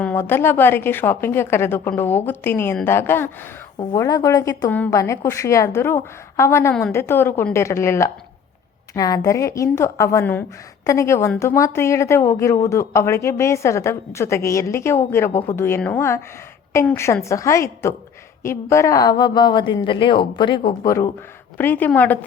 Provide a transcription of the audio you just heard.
ಮೊದಲ ಬಾರಿಗೆ ಶಾಪಿಂಗ್ಗೆ ಕರೆದುಕೊಂಡು ಹೋಗುತ್ತೀನಿ ಎಂದಾಗ ಒಳಗೊಳಗೆ ತುಂಬಾ ಖುಷಿಯಾದರೂ ಅವನ ಮುಂದೆ ತೋರಿಕೊಂಡಿರಲಿಲ್ಲ. ಆದರೆ ಇಂದು ಅವನು ತನಗೆ ಒಂದು ಮಾತು ಹೇಳದೆ ಹೋಗಿರುವುದು ಅವಳಿಗೆ ಬೇಸರದ ಜೊತೆಗೆ ಎಲ್ಲಿಗೆ ಹೋಗಿರಬಹುದು ಎನ್ನುವ ಟೆನ್ಷನ್ ಸಹ ಇತ್ತು. ಇಬ್ಬರ ಹಾವಭಾವದಿಂದಲೇ ಒಬ್ಬರಿಗೊಬ್ಬರು ಪ್ರೀತಿ ಮಾಡುತ್ತಿದ್ದಾರೆ.